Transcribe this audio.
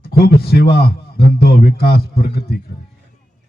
ખૂબ સેવા, ધંધો, વિકાસ, પ્રગતિ કરે.